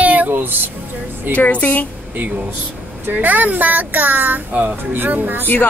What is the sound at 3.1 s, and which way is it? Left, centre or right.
Speech, right.